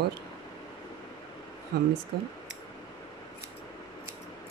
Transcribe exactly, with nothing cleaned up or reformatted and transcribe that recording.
और हम इसका।